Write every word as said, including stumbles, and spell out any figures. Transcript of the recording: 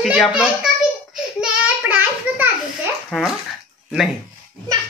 कीजिए आप लोग। नया प्राइस बता दीजिए। हाँ नहीं।